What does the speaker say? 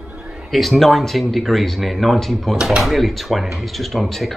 It's 19 degrees in here, 19.5, nearly 20. It's just on tick.